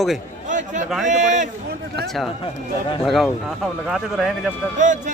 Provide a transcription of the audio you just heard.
लगानी तो पड़ेगी। अच्छा लगाओ। हाँ, लगाते तो रहेंगे जब तक।